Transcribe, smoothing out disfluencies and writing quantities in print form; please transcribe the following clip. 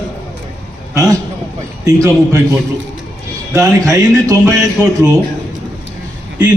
ఇంకా 30 కోట్లు. దానికి అయింది 95 కోట్లు. ఈ